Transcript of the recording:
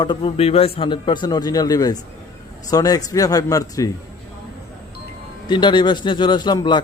Waterproof device, 100% original device, Sony Xperia 5 Mark 3। তিনটা device নিয়ে চলে আসলাম, ব্ল্যাক।